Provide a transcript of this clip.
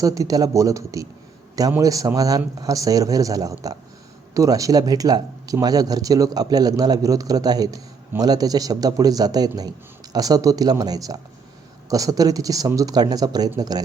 असं ती त्याला बोलत होती. त्यामुळे समाधान हा सैरभैर झाला होता. तो राशीला भेटला की माझ्या घरचे लोक आपल्या लग्नाला विरोध करत आहेत, मला त्याच्या शब्दापुढे जाता येत नाही, असं तो तिला म्हणायचा. कसंतरी तिची समजूत काढण्याचा प्रयत्न करायचा.